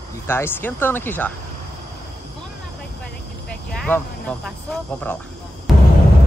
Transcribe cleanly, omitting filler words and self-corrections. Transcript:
E tá esquentando aqui já. Vamos lá pra debaixo daquele pé de árvore, Vamos, vamos. Passou? Vamos pra lá.